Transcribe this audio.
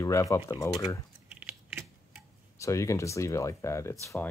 Rev up the motor. So you can just leave it like that, it's fine.